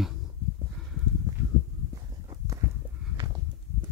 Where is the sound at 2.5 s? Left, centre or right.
Right.